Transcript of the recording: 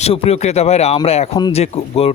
সুপ্রিয় ক্রেতা ভাইরা, আমরা এখন যে গরু।